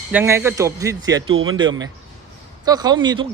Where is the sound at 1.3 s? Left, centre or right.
Right.